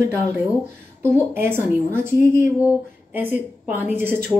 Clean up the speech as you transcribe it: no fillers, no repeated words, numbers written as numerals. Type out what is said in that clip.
डाल रहे हो तो वो ऐसा नहीं होना चाहिए कि वो ऐसे पानी जैसे छोड़।